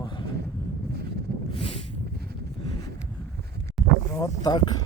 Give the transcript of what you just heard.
От так.